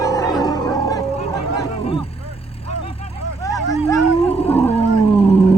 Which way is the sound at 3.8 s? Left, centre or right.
Centre.